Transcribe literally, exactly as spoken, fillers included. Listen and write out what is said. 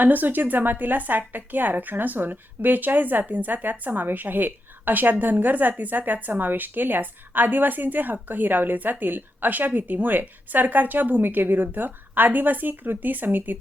अनुसूचित जमातीला साठ टक्के आरक्षण असून बेचाळीस जातींचा त्यात समावेश आहे. अशात धनगर जातीचा त्यात समावेश केल्यास आदिवासींचे हक्क हिरावले जातील, अशा भीतीमुळे सरकारच्या भूमिकेविरुद्ध आदिवासी कृती समिती.